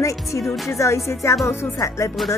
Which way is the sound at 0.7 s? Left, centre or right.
Left.